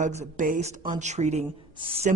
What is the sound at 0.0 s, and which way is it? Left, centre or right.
A man's voice, centre.